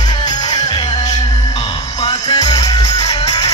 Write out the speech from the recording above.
पाखरा.